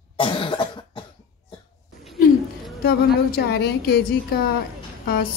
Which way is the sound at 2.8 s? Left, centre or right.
Left.